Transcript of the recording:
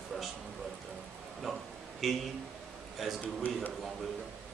Freshman, but he, as do we, have a long way to go.